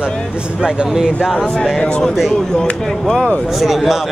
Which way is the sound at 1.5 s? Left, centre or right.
Centre.